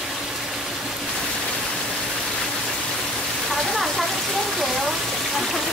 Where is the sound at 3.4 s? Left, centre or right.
Centre.